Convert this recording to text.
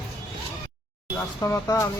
রাস্তা মাতা আমি।